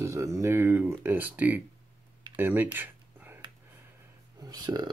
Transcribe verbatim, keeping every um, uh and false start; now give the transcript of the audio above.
This is a new S D image. So.